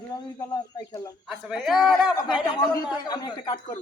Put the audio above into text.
ঘোরাঘুরি করলাম, তাই খেললাম। আচ্ছা ভাই, একটা বল দিয়ে তো আমি একটা কাজ করবো।